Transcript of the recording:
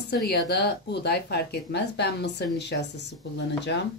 Mısır ya da buğday fark etmez. Ben mısır nişastası kullanacağım.